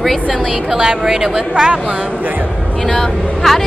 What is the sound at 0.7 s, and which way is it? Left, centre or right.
Speech, centre.